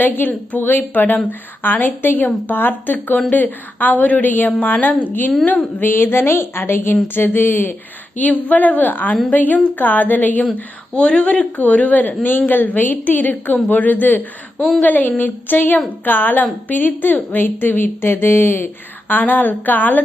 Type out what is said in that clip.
உலகில் புகைப்படம் அனைத்தையும் பார்த்து கொண்டு அவருடைய மனம் இன்னும் வேதனை அடைகின்றது. இவ்வளவு அன்பையும் காதலையும் ஒருவருக்கு ஒருவர் நீங்கள் வைத்து இருக்கும் பொழுது உங்களை நிச்சயம் காலம் பிரித்து வைத்துவிட்டது. ஆனால் கால.